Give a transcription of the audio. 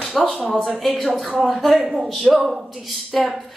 Last van had. En ik zat gewoon helemaal zo op die step.